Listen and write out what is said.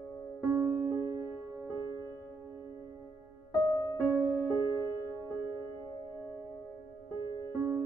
(no speech)